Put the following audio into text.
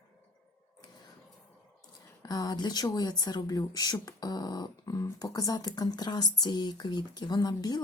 Для чого я це роблю? Щоб показати контраст цієї квітки. Вона біла.